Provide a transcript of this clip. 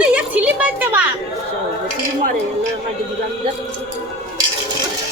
Slip বাজতে বা। মারে।